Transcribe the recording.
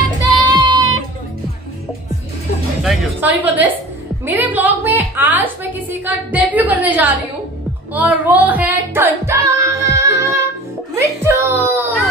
Thank you. Sorry for this. मेरे blog में आज मैं किसी का डेब्यू करने जा रही हूँ और वो है मिट्ठू।